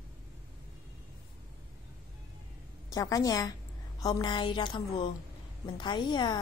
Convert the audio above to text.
Chào cả nhà, hôm nay ra thăm vườn, mình thấy.